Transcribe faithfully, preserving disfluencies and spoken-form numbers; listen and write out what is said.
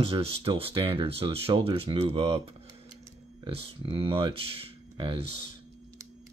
Are still standard, so the shoulders move up as much as.